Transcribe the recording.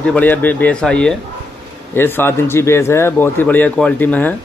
ही बढ़िया बेस आई है, ये 7 इंची बेस है, बहुत ही बढ़िया क्वालिटी में है।